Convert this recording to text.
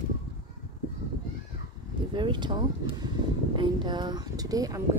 They're very tall, and today I'm going